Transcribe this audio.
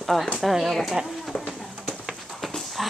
Oh, I don't know about that.